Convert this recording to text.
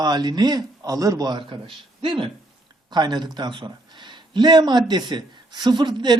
Halini alır bu arkadaş. Değil mi? Kaynadıktan sonra. L maddesi 0